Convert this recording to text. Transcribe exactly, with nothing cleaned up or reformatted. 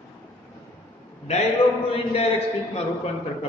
ડાયલોગનું indirect સ્પીચમાં રૂપાંતર.